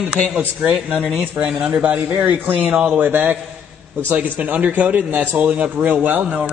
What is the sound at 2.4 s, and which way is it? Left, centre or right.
Speech, right.